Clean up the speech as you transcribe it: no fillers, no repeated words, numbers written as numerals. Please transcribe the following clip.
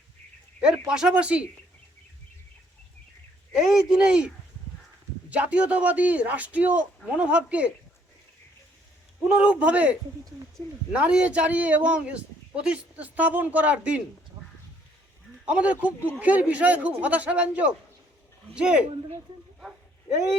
এর পাশাপাশি এই দিনেই জাতীয়তাবাদী রাষ্ট্রীয় মনোভাবকে পুনরূপভাবে নাড়িয়ে চাড়িয়ে এবং প্রতিস্থাপন করার দিন। আমাদের খুব দুঃখের বিষয়, খুব হতাশাব্যঞ্জক যে এই।